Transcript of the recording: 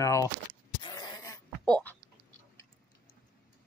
No. Oh.